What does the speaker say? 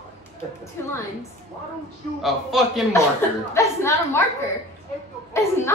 Two lines. A fucking marker. That's not a marker. It's not.